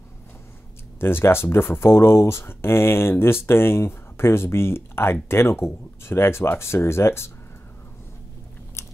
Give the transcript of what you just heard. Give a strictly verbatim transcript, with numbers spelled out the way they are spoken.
Then it's got some different photos, and this thing appears to be identical to the Xbox Series X.